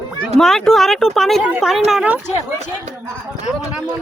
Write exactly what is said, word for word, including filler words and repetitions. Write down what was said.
মা, একটু আর একটু পানি পানি না নাও।